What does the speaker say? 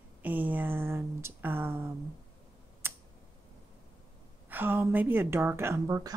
and oh, maybe a dark umber